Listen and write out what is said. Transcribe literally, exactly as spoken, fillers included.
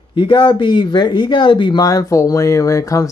You gotta be very, you gotta be mindful when, when it comes